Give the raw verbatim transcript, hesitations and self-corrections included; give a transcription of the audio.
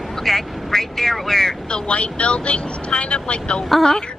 Okay, right there where the white buildings, kind of like the Uh-huh. whiter.